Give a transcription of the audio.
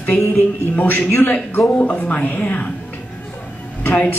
Fading emotion. You let go of my hand. Tide.